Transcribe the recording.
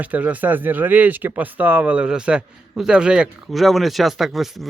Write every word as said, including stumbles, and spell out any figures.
Бачите, вже все з нержавієчки поставили, вже все. Ну це вже як вже вони зараз так вис-